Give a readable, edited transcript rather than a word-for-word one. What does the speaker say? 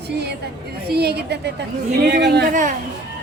ಸಿಹಿ ಆಗಿದ್ದಂತ. ಹಿಂಗದ.